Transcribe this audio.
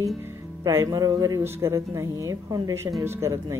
Primer वगैरे use करत नाही आहे, फाउंडेशन यूज करत नाही.